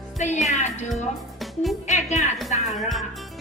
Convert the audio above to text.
ဆရာတော်ဦးအဂ္ဂသာရ။